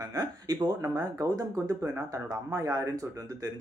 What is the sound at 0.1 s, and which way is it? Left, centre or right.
Speech, right.